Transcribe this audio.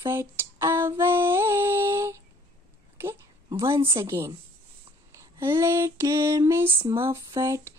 Away. Okay, once again. Little Miss Muffet.